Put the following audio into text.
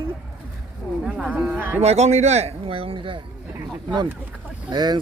พี่หมวยกล้องนี้ด้วย พี่หมวยกล้องนี้ด้วย นุ่น หนึ่ง